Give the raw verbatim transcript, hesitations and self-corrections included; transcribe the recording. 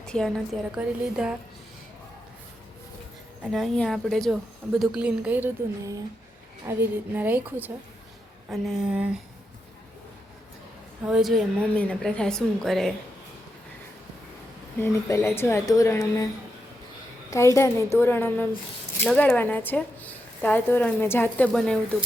થયા અત્યારે કરી લીધા. અને અહીંયા આપણે જો બધું ક્લીન કર્યું હતું ને, અહીંયા આવી રીતના રાખ્યું છે. અને હવે જોઈએ મમ્મીને પ્રથા શું કરે. એની પહેલાં જો આ તોરણ અમે કાઢ્યા નહીં, તોરણ અમે લગાડવાના છે. તો આ તોરણ મેં જાતે બનાવ્યું હતું.